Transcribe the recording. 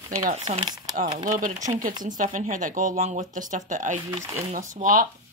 They got some little bit of trinkets and stuff in here that go along with the stuff that I used in the swap.